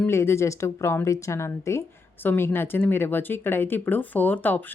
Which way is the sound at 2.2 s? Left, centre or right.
Left.